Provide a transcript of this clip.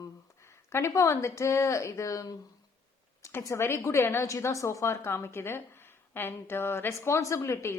கண்டிப்பாக வந்துட்டு இது it's a very good energy தான் சோஃபார் காமிக்குது. And responsibility.